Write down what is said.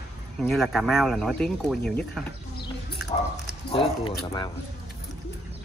Hình như là Cà Mau là nổi tiếng cua nhiều nhất ha. Xứ cua Cà Mau.